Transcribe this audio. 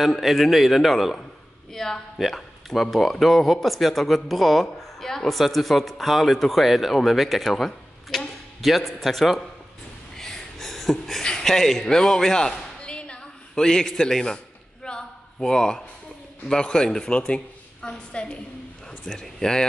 Men är du nöjd ändå eller? Ja. Ja, vad bra. Då hoppas vi att det har gått bra. Ja. Och så att du får ett härligt besked om en vecka kanske. Ja. Gött, tack så du ha. Hej, vem har vi här? Lina. Hur gick det, Lina? Bra. Bra. Vad sjöng du för någonting? Unsteady. Unsteady. Ja, ja.